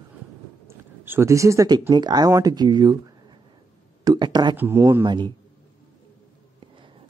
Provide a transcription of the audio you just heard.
So this is the technique I want to give you to attract more money.